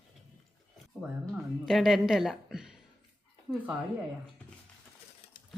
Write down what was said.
വയറ് നിറഞ്ഞു. എന്റെ ഇല. കാലിയായ.